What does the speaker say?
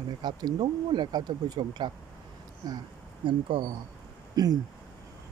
นะครับ ถึงโน้นแหละครับท่านผู้ชมครับ งั้นก็